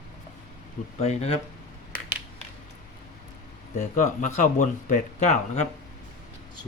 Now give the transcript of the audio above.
หลุดไปนะครับ แต่ก็มาเข้าบน 89 นะครับ